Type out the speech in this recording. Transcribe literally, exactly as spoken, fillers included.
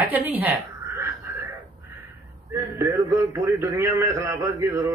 कि नहीं है? बिल्कुल, पूरी दुनिया में खिलाफत की जरूरत।